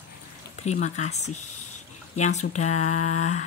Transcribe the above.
Terima kasih yang sudah.